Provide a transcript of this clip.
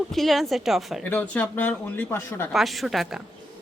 Clearance একটা offer. এটা হচ্ছে আপনার অনলি 500 টাকা। 500 টাকা।